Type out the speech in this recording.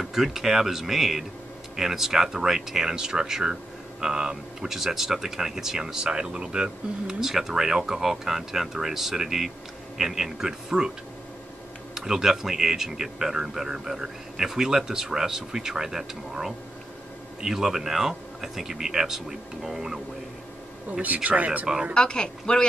A good cab is made, and it's got the right tannin structure, which is that stuff that kind of hits you on the side a little bit. It's got the right alcohol content, the right acidity, and good fruit. It'll definitely age and get better and better and better. And if we let this rest, if we tried that tomorrow, you love it now, I think you'd be absolutely blown away if you tried that bottle. Okay, what do we